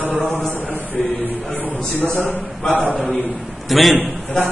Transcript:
الرقم مثلا 1000 1050 مثلا بعد 80. تمام. فتحت.